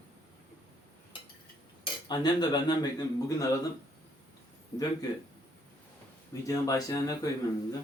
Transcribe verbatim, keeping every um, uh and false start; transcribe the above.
Annem de benden bekliyor. Bugün aradım. Diyorum ki videonun başlığına ne koyayım ben dedim.